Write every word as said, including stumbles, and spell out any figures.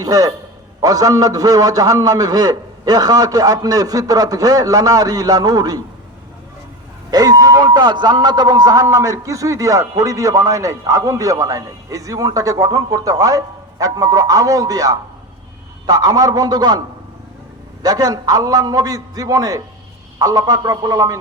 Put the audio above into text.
है और जन्नत ভে ও জাহান্নামে ভে, এ খাকে আপনি ফিতরত হে লানারি লানুরি। এই জীবনটা জান্নাত এবং জাহান্নামের কিছুই দিয়া খড়ি দিয়ে বানায় নাই, আগুন দিয়ে বানায় নাই। এই জীবনটাকে গঠন করতে হয় একমাত্র আমল দিয়া। তা আমার বন্ধুগণ দেখেন, আল্লাহ নবীর জীবনে আল্লাহ পাক রব্বুল আলামিন।